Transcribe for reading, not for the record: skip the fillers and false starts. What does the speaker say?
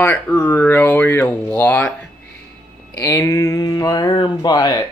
Not really a lot in there, but